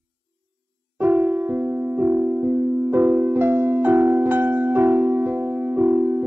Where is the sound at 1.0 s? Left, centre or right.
Right.